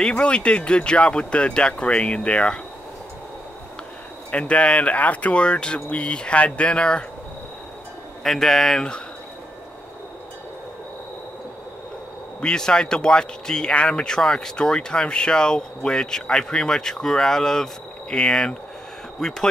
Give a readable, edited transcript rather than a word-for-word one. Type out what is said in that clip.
They really did a good job with the decorating in there. And then afterwards we had dinner, and then we decided to watch the animatronic storytime show, which I pretty much grew out of, and we